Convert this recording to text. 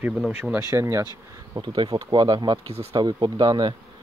Będą się unasienniać, bo tutaj w odkładach matki zostały poddane.